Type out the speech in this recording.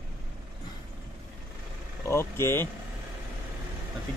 Okey. Nanti.